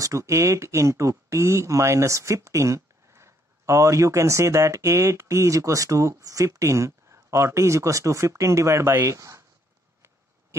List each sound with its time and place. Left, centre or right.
0.0 s speech: right